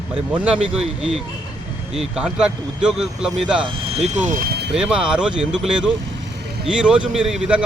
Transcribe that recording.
మరి మొన్న మీకు ఈ కాంట్రాక్ట్ ఉద్యోగుల మీద మీకు ప్రేమ ఆ రోజు ఎందుకు లేదు? ఈ రోజు మీరు ఈ విధంగా.